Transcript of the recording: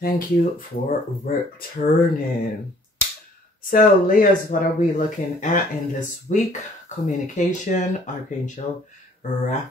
Thank you for returning. So, Leos, what are we looking at in this week? Communication, Archangel.